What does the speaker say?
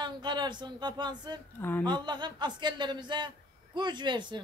Kararsın, kapansın. Amin. Allah'ım askerlerimize güç versin.